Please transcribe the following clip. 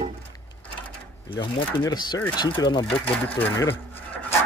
Ele arrumou a peneira certinho que dá na boca da bitorneira.